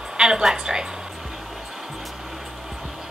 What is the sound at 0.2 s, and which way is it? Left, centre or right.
Speech, centre.